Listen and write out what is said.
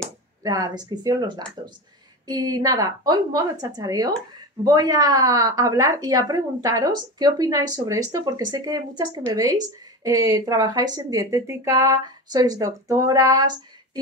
la descripción los datos. Y nada, hoy modo chachareo voy a hablar y a preguntaros qué opináis sobre esto, porque sé que muchas que me veis trabajáis en dietética, sois doctoras.